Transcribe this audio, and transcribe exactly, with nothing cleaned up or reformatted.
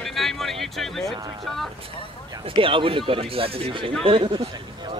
Put a name on it, you two listen to each other. Yeah, I wouldn't have got into that position.